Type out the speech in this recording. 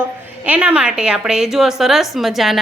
એના માટે આપણે જો સરસ મજાના.